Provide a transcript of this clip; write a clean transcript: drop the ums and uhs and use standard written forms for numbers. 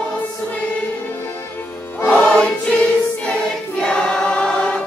Ojczyste kwiaty.